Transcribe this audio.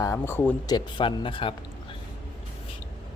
3 คูณ 7 ฟันนะครับ